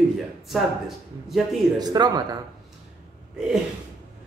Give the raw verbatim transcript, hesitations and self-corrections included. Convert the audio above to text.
Τσάντες. Γιατί ρε; Στρώματα. Ε,